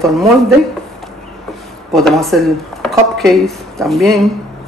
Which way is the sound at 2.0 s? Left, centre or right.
Centre.